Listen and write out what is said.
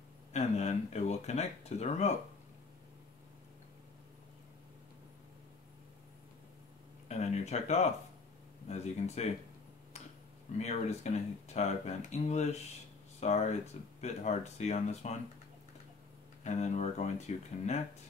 And then it will connect to the remote. And then you're checked off, as you can see. From here, we're just going to type in English. Sorry, it's a bit hard to see on this one. And then we're going to connect.